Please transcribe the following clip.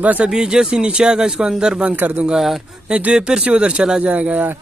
बस अभी जैसे नीचे आएगा इसको अंदर बंद कर दूंगा यार, नहीं तो ये फिर से उधर चला जाएगा यार।